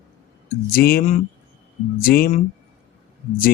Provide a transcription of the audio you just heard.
Gym, gym, gym.